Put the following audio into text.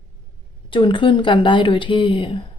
จูนขึ้นกันได้โดยที่